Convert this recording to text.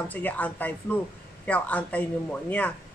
这个 anti-flu，叫 anti-pneumonia。